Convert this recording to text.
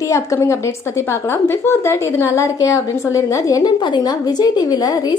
Upcoming updates பத்தி பார்க்கலாம். Before that இது நல்லா இருக்கே அப்படின்னு சொல்லியிருந்தேன். அது என்னன்னு பாத்தீங்கன்னா, விஜய் டிவில.